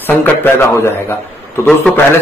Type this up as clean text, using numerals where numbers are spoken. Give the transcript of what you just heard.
संकट पैदा हो जाएगा। तो दोस्तों, पहले